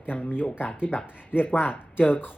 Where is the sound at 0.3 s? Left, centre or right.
Left.